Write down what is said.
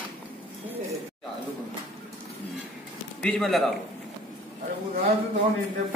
बीच में लगाओ। अरे उधर से तो।